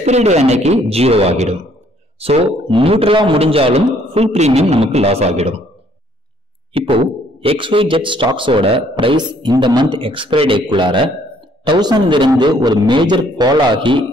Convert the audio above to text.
Expiry டே அன்னைக்கு zero ஆகிடும். So நியூட்ரலா முடிஞ்சாலும் ஃபுல் பிரீமியம் நமக்கு லாஸ் ஆகிடும். இப்போ XYZ ஸ்டாக்ஸோட பிரைஸ் இந்த மந்த் எக்ஸ்பைரி டேக்குள்ளார 1000 இருந்து ஒரு மேஜர் ஃபால் ஆகி.